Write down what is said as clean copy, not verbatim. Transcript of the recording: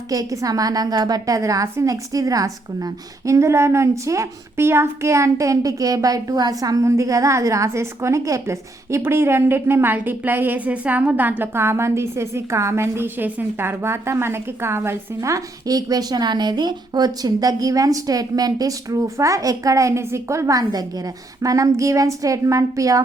కేకి సమానం కాబట్టి అది రాసి నెక్స్ట్ ఇది రాసుకున్నాను. ఇందులో నుంచి పి ఆఫ్ కే అంటే ఏంటి? కే బై టూ ఆ సమ్ ఉంది కదా, అది రాసేసుకొని కే ప్లస్. ఇప్పుడు ఈ రెండింటిని మల్టిప్లై చేసేసాము. దాంట్లో కామన్ తీసేసి, కామన్ తీసేసిన తర్వాత మనకి కావాల్సిన ఈక్వేషన్ అనేది వచ్చింది. The given statement is true for ఎక్కడ? ఎన్ is equal 1 దగ్గర. మనం given statement P of